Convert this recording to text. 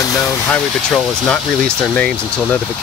Unknown. Highway Patrol has not released their names until notification.